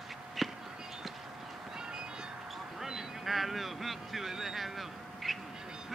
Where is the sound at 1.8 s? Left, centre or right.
Right.